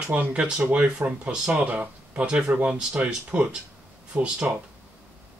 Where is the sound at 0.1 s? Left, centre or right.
Right.